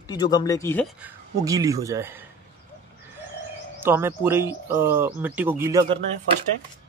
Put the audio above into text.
मिट्टी जो गमले की है वो गीली हो जाए। तो हमें पूरी मिट्टी को गीला करना है फर्स्ट टाइम।